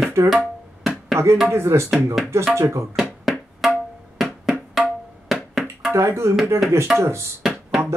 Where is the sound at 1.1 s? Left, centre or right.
Right.